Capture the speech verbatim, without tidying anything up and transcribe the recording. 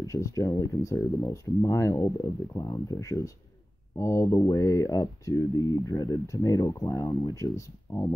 Which is generally considered the most mild of the clownfishes, all the way up to the dreaded tomato clown, which is almost